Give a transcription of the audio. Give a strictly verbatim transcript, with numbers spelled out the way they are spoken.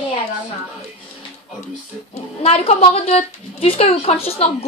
Tre ganger. Nei, du kan bare dø. Du skal jo kanskje snart.